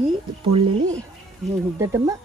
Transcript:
පොල් එලි මේ හොඳටම.